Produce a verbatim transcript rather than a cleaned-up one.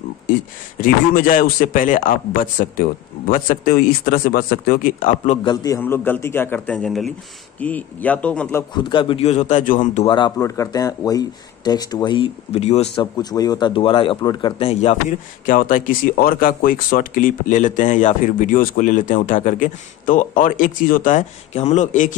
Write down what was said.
Review में जाए उससे पहले आप बच सकते हो। बच सकते हो इस तरह से बच सकते हो कि आप लोग गलती, हम लोग गलती क्या करते हैं जनरली कि या तो मतलब खुद का वीडियोज होता है जो हम दोबारा अपलोड करते हैं, वही टेक्स्ट वही वीडियोस सब कुछ वही होता है, दोबारा अपलोड करते हैं, या फिर क्या होता है किसी और का कोई शॉर्ट क्लिप ले लेते हैं या फिर वीडियोस को ले लेते हैं उठा करके। तो और एक चीज़ होता है कि हम लोग एक ही।